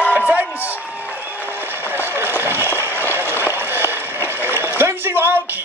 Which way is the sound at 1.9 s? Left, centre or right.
Right.